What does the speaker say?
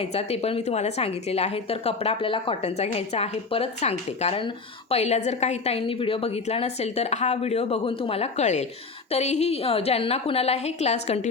ते पण मी तुम्हाला सांगितलेलं आहे. तर कपडा आपल्याला कॉटनचा घ्यायचा आहे, परत सांगते, कारण पहिला जर काही ताईंनी व्हिडिओ बघितला नसेल तर हा व्हिडिओ बघून तुम्हाला कळेल. तरीही ज्यांना कुणाला हे क्लास कंटिन्यू.